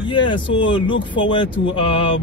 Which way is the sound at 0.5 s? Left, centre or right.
Centre.